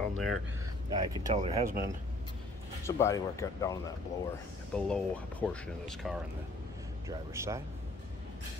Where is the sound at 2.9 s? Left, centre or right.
Centre.